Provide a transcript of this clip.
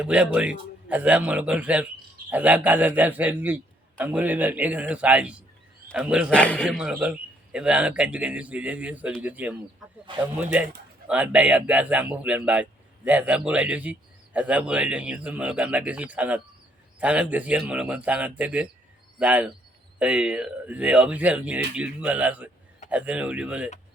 এগুলা করি হাজার মনে কর শেষ হাজার কাজ হাজার শেষ দিই আঙ্গুল এবার এখানে সার দিছি, আঙ্গুল সার দিছে মনে কর। এবার আমার কাজে কাজে চলে দিয়ে চলে গেছি এমন এমন যাই আমার ভাই আগে আছে আঙ্গুল ফুলেন ভাই যে হাজার বলাই দিয়েছি, হাজার বলাই দিয়েছি। মনে কর আমরা গেছি থানাত, থানাত গেছি আর মনে করেন থানার থেকে তার এই যে অফিসার ডিউটিওয়ালা আছে হাজার উনি বলে।